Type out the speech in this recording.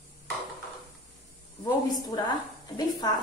Vou misturar, é bem fácil.